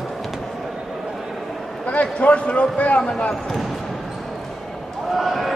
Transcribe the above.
Տղեկ, 4 րոպե ա մնացել։